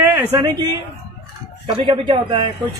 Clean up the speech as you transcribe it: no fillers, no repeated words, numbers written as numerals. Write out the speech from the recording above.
ऐसा नहीं कि कभी कभी क्या होता है, कोई।